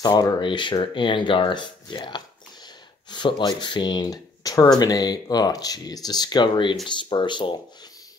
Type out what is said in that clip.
Thought Erasure, Angarth, yeah. Footlight Fiend, Terminate, oh jeez, Discovery and Dispersal.